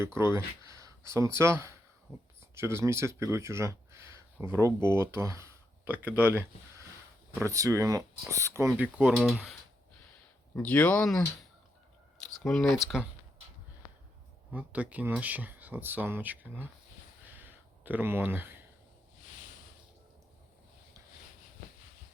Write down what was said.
Крові самця. От через місяць підуть уже в роботу. Так і далі працюємо з комбікормом Діани з Хмельницька. От такі наші от самочки, да? Термони.